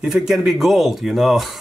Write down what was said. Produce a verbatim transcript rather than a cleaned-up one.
If it can be gold, you know.